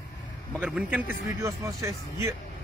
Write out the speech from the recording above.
مگر وٕنکیٚن کِس ویڈیوس منٛز چھِ أسۍ یہِ۔